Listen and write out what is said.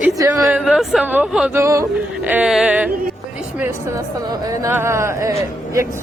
Idziemy do samochodu. Byliśmy jeszcze na jakiś